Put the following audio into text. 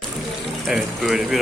Evet, böyle bir